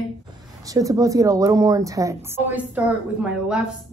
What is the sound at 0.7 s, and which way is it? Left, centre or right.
A woman's voice, centre.